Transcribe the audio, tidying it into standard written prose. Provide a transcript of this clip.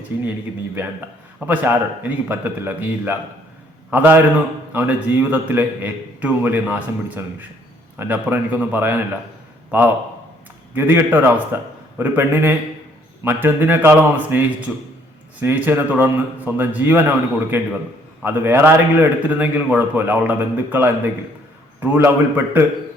ഇനി എനിക്ക് നീ വേണ്ട. അപ്പൊ ഷാരോൺ, എനിക്ക് പറ്റത്തില്ല നീ ഇല്ലാതെ. അതായിരുന്നു അവന്റെ ജീവിതത്തിലെ ഏറ്റവും വലിയ നാശം പിടിച്ച നിമിഷം. അതിന്റെ അപ്പുറം എനിക്കൊന്നും പറയാനില്ല. പാവം, ഗതികെട്ട ഒരവസ്ഥ. ഒരു പെണ്ണിനെ മറ്റെന്തിനേക്കാളും അവൻ സ്നേഹിച്ചു. സ്നേഹിച്ചതിനെ തുടർന്ന് സ്വന്തം ജീവൻ അവന് കൊടുക്കേണ്ടി വന്നു. അത് വേറെ ആരെങ്കിലും എടുത്തിരുന്നെങ്കിലും കുഴപ്പമില്ല, അവളുടെ ബന്ധുക്കളോ എന്തെങ്കിലും. ട്രൂ ലവിൽ പെട്ട്.